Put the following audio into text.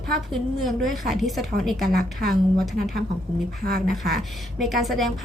ผ้าพื้นเมืองด้วยค่ะที่สะท้อนเอกลักษณ์ทางวัฒนธรรมของภูมิภาคนะคะมีการแสดง